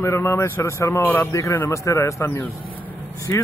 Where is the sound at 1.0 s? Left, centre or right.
Left.